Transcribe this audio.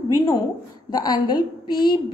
We know the angle PBAC.